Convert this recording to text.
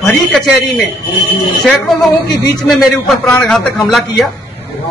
भरी कचहरी में सैकड़ों लोगों के बीच में मेरे ऊपर प्राणघातक हमला किया।